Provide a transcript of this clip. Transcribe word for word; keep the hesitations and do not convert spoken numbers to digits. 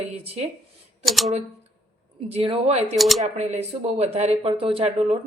લઈએ છીએ. તો થોડો ઝીણો હોય તેવો જ આપણે લઈશું, બહુ વધારે પડતો જાડો લોટ.